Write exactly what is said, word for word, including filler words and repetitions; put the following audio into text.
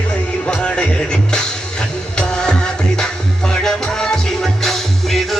வாடையடிக்க கண் பார்வை பழமாச்சி மெது.